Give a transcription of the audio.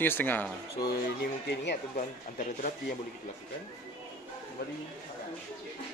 Setengah. So ini mungkin ingat tuan-tuan antara terapi yang boleh kita lakukan. Kembali.